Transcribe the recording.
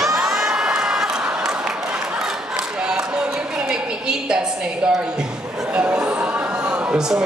Yeah, no, you're gonna make me eat that snake, are you? There's so